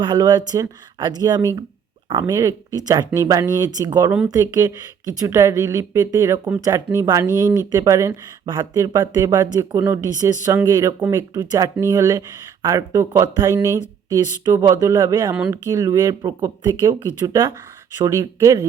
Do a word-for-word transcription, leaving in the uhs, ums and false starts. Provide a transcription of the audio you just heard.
ভালো আছেন। আজকে আমি আমের একটি চাটনি বানিয়েছি। গরম থেকে কিছুটা রিলিফ পেতে এরকম চাটনি বানিয়েই নিতে পারেন। ভাতের পাতে বা যে কোনো ডিশের সঙ্গে এরকম একটু চাটনি হলে আর তো কথাই নেই, টেস্টও বদল হবে, এমনকি লুয়ের প্রকোপ থেকেও কিছুটা শরীরকে।